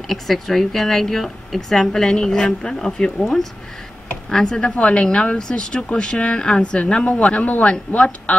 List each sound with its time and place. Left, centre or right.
0.1 s a woman's voice: centre; by 8.4 s left